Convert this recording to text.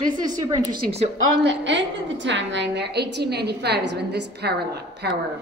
This is super interesting. So on the end of the timeline there, 1895 is when this power